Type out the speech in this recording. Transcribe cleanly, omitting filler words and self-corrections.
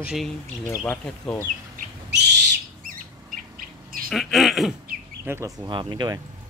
G Bateco rất là phù hợp nha các bạn.